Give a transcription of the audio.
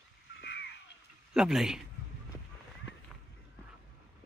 Lovely.